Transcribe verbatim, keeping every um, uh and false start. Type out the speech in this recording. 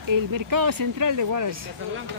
El mercado central de Huaraz.